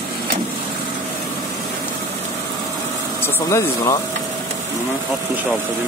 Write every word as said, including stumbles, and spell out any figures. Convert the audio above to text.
Necha so'm dedingiz buni? Buni oltmish olti.